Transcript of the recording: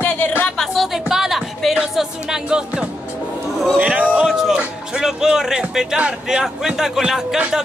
Te derrapa, sos de espada, pero sos un angosto. Eran 8, yo lo puedo respetar, te das cuenta con las cartas.